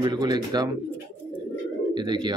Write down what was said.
बिल्कुल एकदम। ये देखिए।